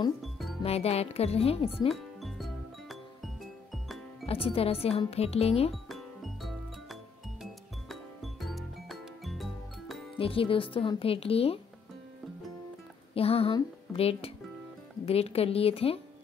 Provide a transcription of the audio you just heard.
मैदा add कर रहे हैं। इसमें अच्छी तरह से हम फेंट लेंगे। देखिए दोस्तों, हम फेंट लिए। यहाँ हम ब्रेड ग्रेट कर लिए थे।